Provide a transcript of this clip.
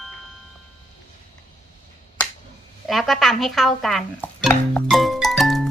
แล้วก็ตำให้เข้ากัน